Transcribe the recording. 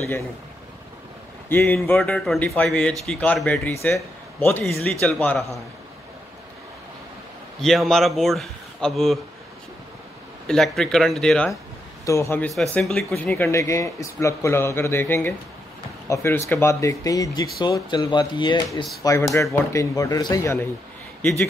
गया नहीं। ये इन्वर्टर 25 Ah की कार बैटरी से बहुत ईजिली चल पा रहा है। ये हमारा बोर्ड अब इलेक्ट्रिक करंट दे रहा है, तो हम इसमें सिंपली कुछ नहीं करने के, इस प्लग को लगा कर देखेंगे और फिर उसके बाद देखते हैं ये जिक्सो चल पाती है इस 500 वाट के इन्वर्टर से या नहीं। ये।